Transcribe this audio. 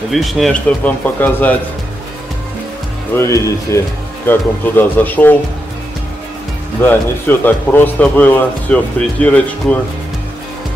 Лишнее, чтобы вам показать. Вы видите, как он туда зашел. Да, не все так просто было, все в притирочку.